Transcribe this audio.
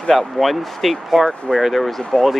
That one state park where there was a bald